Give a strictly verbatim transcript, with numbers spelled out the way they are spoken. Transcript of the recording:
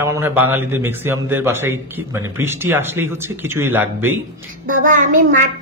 আমার মনে হয় বাঙালিদের ম্যাক্সিমামদের বাসায় মানে বৃষ্টি আসলেই হচ্ছে খিচুড়ি লাগবেই। বাবা, আমি মাঠ।